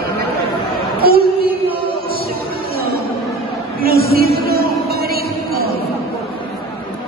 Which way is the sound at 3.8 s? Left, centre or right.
Right.